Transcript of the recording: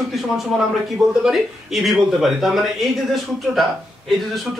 শক্তি সমান সমান আমরা কি বলতে পারি? ইবি বলতে পারি। তার মানে এই যে সূত্রটা, এই যে সূত্র।